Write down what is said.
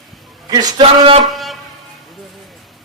খ্রিস্টানরা।